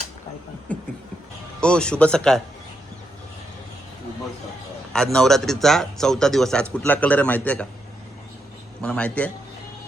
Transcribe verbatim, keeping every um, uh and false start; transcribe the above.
काय पण. हो, शुभ सकाळ. आज नवरात्रीचा चौथा दिवस. आज कुठला कलर आहे माहिती आहे का मला? माहिती आहे.